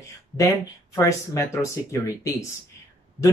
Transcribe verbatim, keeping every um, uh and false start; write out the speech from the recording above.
Then, First Metro Securities.